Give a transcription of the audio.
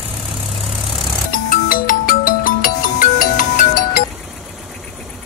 (no speech)